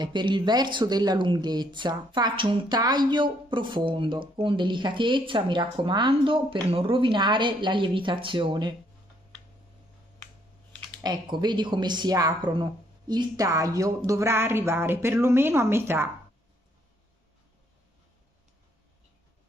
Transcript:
Per il verso della lunghezza faccio un taglio profondo, con delicatezza, mi raccomando, per non rovinare la lievitazione. Ecco, vedi come si aprono. Il taglio dovrà arrivare perlomeno a metà.